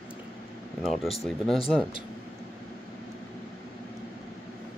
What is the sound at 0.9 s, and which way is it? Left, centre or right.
Speech, left.